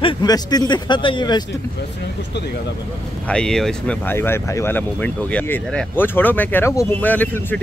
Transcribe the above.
Westin देखा था, ये वेस्टिन। वेस्टिन कुछ तो देखा था अपन। भाई ये इसमें भाई भाई भाई वाला मोमेंट हो गया। ये इधर है, वो छोड़ो, मैं कह रहा हूँ वो मुंबई वाली फिल्म सिटी।